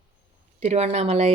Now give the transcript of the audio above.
Tiruvannamalai.